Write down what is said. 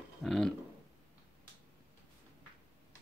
And.